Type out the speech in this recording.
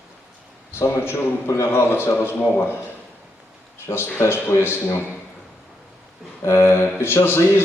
Саме в чому полягала ця розмова, зараз теж поясню. Під час заїзду.